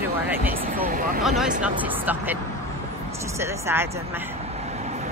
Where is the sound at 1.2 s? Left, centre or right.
Centre.